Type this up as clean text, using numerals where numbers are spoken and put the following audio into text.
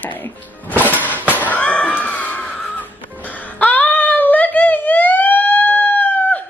Okay. Oh, look at you!